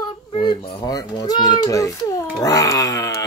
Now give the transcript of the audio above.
When my heart wants me to play. Rah!